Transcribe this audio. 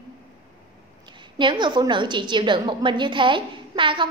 Nếu người phụ nữ chỉ chịu đựng một mình như thế mà không.